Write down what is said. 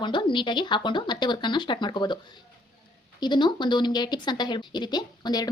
ನೀಟಾಗಿ ಹಾಕೊಂಡು ಮತ್ತೆ ವರ್ಕನ್ನು ಸ್ಟಾರ್ಟ್ ಮಾಡ್ಕೋಬೋದು. ಇದನ್ನು ಒಂದು ನಿಮಗೆ ಟಿಪ್ಸ್ ಅಂತ ಹೇಳಿ ಈ ರೀತಿ ಒಂದೆರಡು.